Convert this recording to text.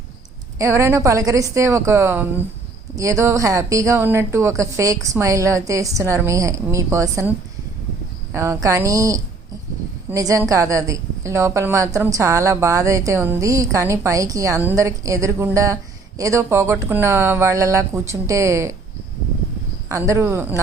ఎవరైనా పలకరిస్తే ఒక ఏదో హ్యాపీగా ఉన్నట్టు ఒక ఫేక్ స్మైల్ అయితే ఇస్తున్నారు మీ పర్సన్. కానీ నిజం కాదు అది. లోపల మాత్రం చాలా బాధ అయితే ఉంది. కానీ పైకి అందరికి ఎదురుగుండా ఏదో పోగొట్టుకున్న వాళ్ళలా కూర్చుంటే అందరూ.